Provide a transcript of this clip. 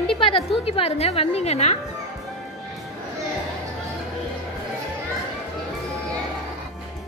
கண்டிப்பாக அதை தூக்கி பாருங்க வந்தீங்கன்னா.